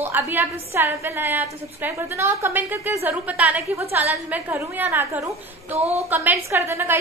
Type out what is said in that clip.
अभी आप इस चैनल पे नए आए तो सब्सक्राइब कर देना और कमेंट करके जरूर बताना कि वो चैलेंज मैं करूं या ना करूं, तो कमेंट्स कर देना गाइस।